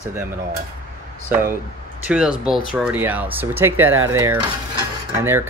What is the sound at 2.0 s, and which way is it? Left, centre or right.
A man's voice, centre.